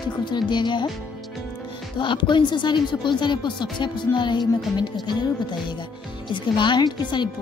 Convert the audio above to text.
ही खूबसूरत दिया गया है। तो आपको इन सब साड़ी में से कौन साड़ी आपको सबसे पसंद आ रही है, मैं कमेंट करके जरूर बताइएगा। इसके बाद की साड़ी।